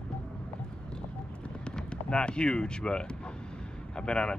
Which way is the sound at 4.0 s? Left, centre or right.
Centre.